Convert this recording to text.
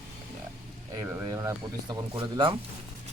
এইভাবে আমরা প্রতিস্থাপন করে দিলাম।